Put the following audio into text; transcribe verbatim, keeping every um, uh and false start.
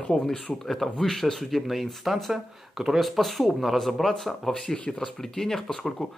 Верховный суд – это высшая судебная инстанция, которая способна разобраться во всех хитросплетениях, поскольку